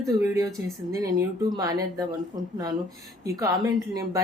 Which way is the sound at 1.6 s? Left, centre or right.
Centre.